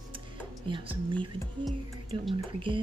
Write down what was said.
We have some leaf in here, don't want to forget.